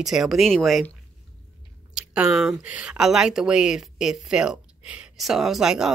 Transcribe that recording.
But anyway, I liked the way it felt. So I was like, oh,